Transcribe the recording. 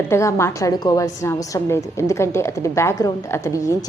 పెద్దగా మాట్లాడుకోవాల్సిన అవసరం లేదు. ఎందుకంటే అతడి బ్యాక్గ్రౌండ్, అతడు ఏం